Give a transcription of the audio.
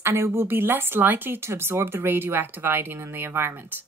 And it will be less likely to absorb the radioactive iodine in the environment.